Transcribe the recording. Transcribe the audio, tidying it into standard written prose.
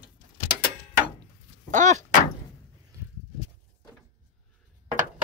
Ah!